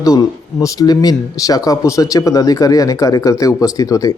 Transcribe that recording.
मुस्लिमीन शाखा पुसदचे पदाधिकारी आणि कार्यकर्ते उपस्थित होते.